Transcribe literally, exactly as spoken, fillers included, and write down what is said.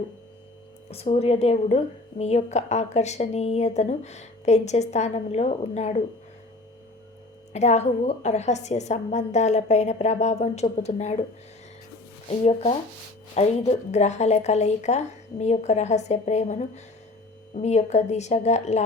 సూర్యదేవుడు మీ యొక్క ఆకర్షణీయతను పెంచే స్థానంలో ఉన్నాడు. రాహువు రహస్య సంబంధాలపైన ప్రభావం చూపుతున్నాడు. ఈ యొక్క ఐదు గ్రహాల కలయిక మీ యొక్క రహస్య ప్రేమను మీ యొక్క దిశగా.